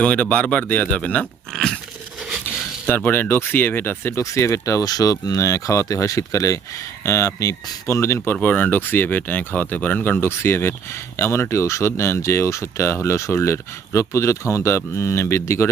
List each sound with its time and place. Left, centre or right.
0.0 s speech: centre
1.5 s biting: centre
2.8 s speech: left
8.2 s speech: left